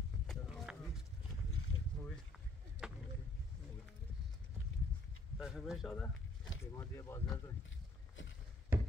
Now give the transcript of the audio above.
سلام. خوبی؟ خوبی؟ ما دیگه بازار بریم.